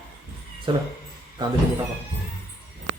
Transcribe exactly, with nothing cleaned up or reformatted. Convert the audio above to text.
चला, कांदे लिंबू कापा.